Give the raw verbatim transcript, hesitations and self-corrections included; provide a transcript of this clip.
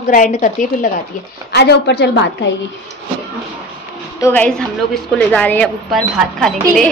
Grind करती है फिर लगाती है। आजा ऊपर चल, भात खाएगी। तो गाइज हम लोग इसको ले जा रहे हैं ऊपर भात खाने के लिए।